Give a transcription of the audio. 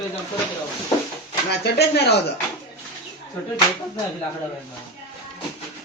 नाही, चटईच नाही राहत. चटई ठेवतच नाही अशी लाकडा.